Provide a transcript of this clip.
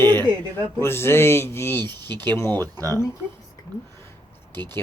Дерева. Уже йдіть, скільки можна. Не є Скільки.